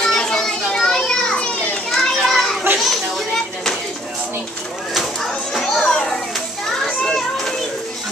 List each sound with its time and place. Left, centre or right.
0.0 s children playing: centre
2.7 s children playing: right
5.2 s children playing: centre